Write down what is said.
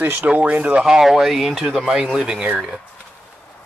This door into the hallway into the main living area.